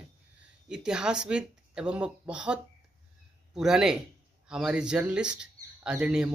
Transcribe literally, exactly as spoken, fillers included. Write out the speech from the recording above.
इतिहासविद एवं बहुत पुराने हमारे जर्नलिस्ट आदरणीय।